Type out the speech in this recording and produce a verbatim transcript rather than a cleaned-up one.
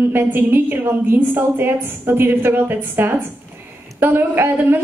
Mijn technieker van dienst altijd, dat die er toch altijd staat. Dan ook uh, de mensen.